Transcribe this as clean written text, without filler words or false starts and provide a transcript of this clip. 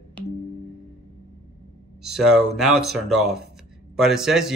So now it's turned off, but it says